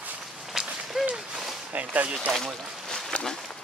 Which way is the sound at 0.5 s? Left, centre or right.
Centre.